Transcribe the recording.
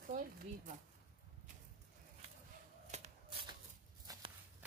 Viva.